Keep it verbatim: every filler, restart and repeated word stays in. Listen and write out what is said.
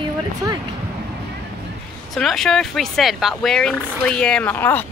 You what it's like. So I'm not sure if we said, but we're in Sliema. Oh,